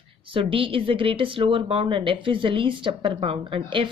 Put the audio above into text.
So D is the greatest lower bound and F is the least upper bound, and F